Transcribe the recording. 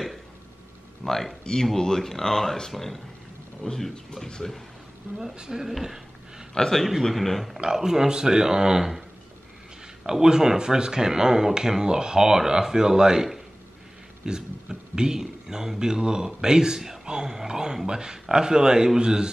Like evil looking. I don't know how to explain it. What you about to say? I'm about to say that. That's how you be looking though. I was gonna say, I wish when it first came on, it came a little harder. I feel like this beat, you know, be a little bassy, boom, boom. But I feel like it was just.